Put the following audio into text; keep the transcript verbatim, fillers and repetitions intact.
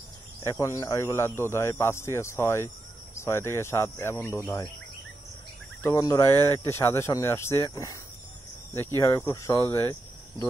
এখন ওইগুলার দুধ হয় পাঁচ থেকে ছয়, ছয় থেকে সাত এমন দুধ হয়। তো বন্ধুরা, এর একটি সাজেশন নিয়ে আসছি যে কীভাবে খুব সহজে দুধ।